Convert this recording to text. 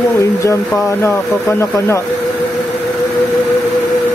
Indian pana kakana-kana.